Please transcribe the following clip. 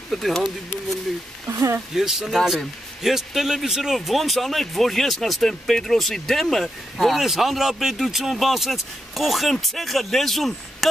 Պետք է հանդիպում լինի։ Ես սնեց, ես տելևիզորով ոնց անեք, որ ես նստեմ Պետրոսի դեմը, որ ես հանրապետություն բան սենց կոխեմ ցեխը լեզուն։